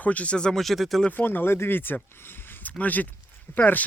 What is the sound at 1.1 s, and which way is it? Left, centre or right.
Speech, left.